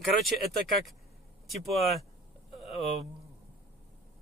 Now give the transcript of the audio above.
Короче, это как, типа,